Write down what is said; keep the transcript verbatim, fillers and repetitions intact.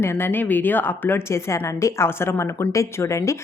నిన్ననే video upload చేశానండి, అవసరం అనుకుంటే చూడండి.